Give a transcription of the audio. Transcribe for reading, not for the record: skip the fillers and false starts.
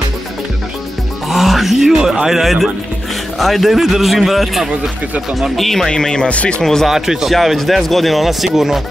Aj, joj, ajde, ajde. Ajde, ne držim, brate. Ima vozačke, sve to normalno. Ima, ima, ima, svi smo vozači, već, ja već 10 godina, ona sigurno.